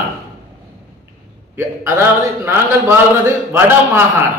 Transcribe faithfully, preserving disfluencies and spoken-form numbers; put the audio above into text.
அதாவது நாங்கள் வாழ்றது வட மாகாணம்.